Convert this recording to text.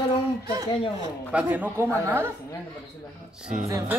Solo un pequeño. Para que no coma nada. Sí.